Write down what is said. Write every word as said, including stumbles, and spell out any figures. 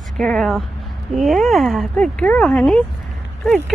Girl. Yeah, good girl, honey. Good girl.